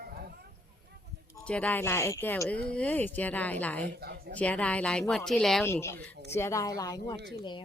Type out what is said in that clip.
เสียดายหลายไอ้แก้วเอ้ยเสียดายหลายเสียดายหลายงวดที่แล้วนี่ เสียดายหลายงวดที่แล้ว